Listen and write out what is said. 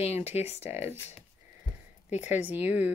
Being tested because you